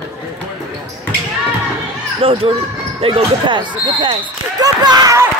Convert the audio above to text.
No, Jordan. There you go. Good pass. Good pass. Good pass!